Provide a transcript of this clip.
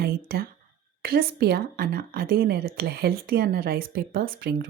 லைட்டாக, கிறிஸ்பியாக, ஆனால் அதே நேரத்தில் ஹெல்த்தியான rice paper spring.